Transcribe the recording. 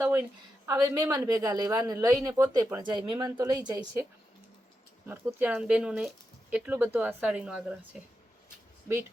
હોય ને, હવે મહેમાન ભેગા લેવા અને લઈને પોતે પણ જાય, મહેમાન તો લઈ જાય છે. મારા કુતિયાણા બહેનોને એટલો બધો આ સાડીનો આગ્રહ છે. બીટ.